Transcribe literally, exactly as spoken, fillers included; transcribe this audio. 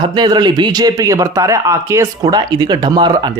ಹದಿನೈದರಲ್ಲಿ ಬಿಜೆಪಿಗೆ ಬರ್ತಾರೆ. ಆ ಕೇಸ್ ಕೂಡ ಇದೀಗ ಡಮಾರ್ ಅಂದಿದೆ.